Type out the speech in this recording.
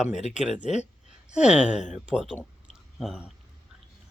இருக்கிறது. போதும்.